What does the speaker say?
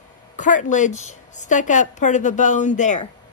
Cartilage stuck up part of a bone there.